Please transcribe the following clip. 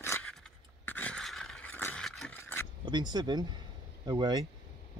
I've been sieving away.